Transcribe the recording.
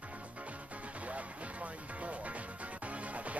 You have to find more.